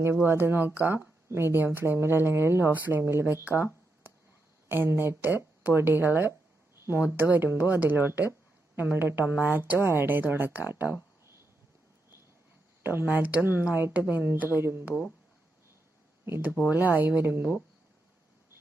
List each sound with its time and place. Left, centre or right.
0.0 s speech: right
4.7 s speech: right
12.8 s speech: right
16.6 s speech: right